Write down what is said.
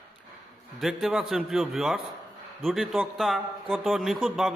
দেখতে পাচ্ছেন প্রিয় ভিউয়ার্স, দুটি তক্তা কত নিখুঁতভাবে।